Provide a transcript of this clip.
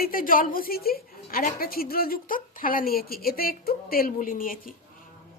জল বসিয়েছি আর একটা ছিদ্রযুক্ত থালা নিয়েছি, এতে একটু তেল বুলিয়ে নিয়েছি।